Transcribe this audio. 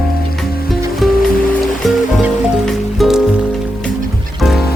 (no speech)